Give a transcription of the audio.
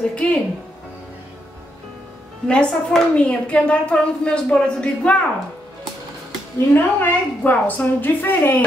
Aqui, nessa forminha, porque andaram falando que meus bolos é tudo igual. E não é igual, são diferentes.